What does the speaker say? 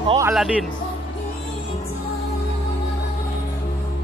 อ๋ออลาดิน